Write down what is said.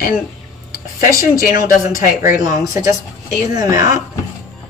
And fish in general doesn't take very long, so just even them out.